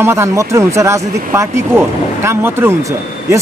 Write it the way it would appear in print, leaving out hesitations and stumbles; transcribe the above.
समाधान मात्रै हुन्छ, राजनीतिक पार्टीको काम मात्रै हुन्छ।